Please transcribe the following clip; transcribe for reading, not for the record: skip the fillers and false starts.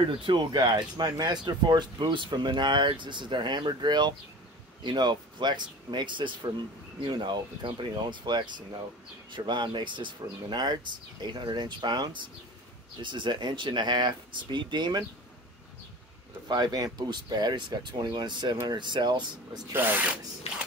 The tool guy. It's my Masterforce Boost from Menards. This is their hammer drill. You know, Flex makes this from, you know, the company owns Flex, you know, Chervon makes this from Menards, 800 inch pounds. This is an inch and a half Speed Demon with a 5 amp boost battery. It's got 21,700 cells. Let's try this.